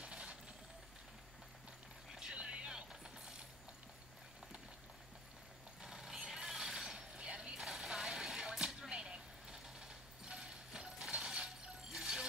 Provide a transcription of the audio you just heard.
Utility out. Need help. The enemies have 5 reinforcements remaining.